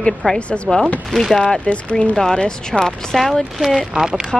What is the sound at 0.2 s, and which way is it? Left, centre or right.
Speech, left.